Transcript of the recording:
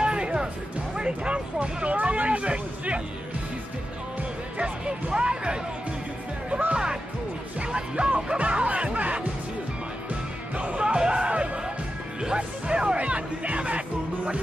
Out of here! Where'd he come from? I don't believe this shit! Just keep driving! Come on! Hey, let's go! Come on! Go on! What's he doing? God damn it!